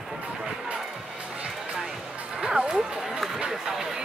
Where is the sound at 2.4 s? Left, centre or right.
Centre.